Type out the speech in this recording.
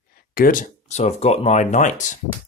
Good. So I've got my knight.